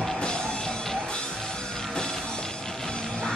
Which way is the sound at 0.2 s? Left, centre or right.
Left.